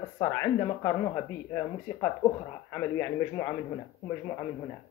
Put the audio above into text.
الصرع. عندما قارنوها بموسيقات أخرى، عملوا يعني مجموعة من هنا ومجموعة من هنا.